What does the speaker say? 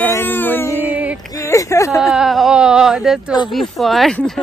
And Monique. Oh, that will be fun.